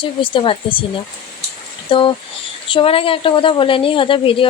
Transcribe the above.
বুঝতে পারতেছি না। তো সবার আগে একটা কথা বলে নিই, হয়তো ভিডিও।